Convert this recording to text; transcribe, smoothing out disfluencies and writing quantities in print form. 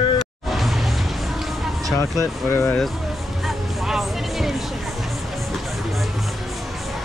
Chocolate, whatever that is. Wow. Cinnamon and sugar.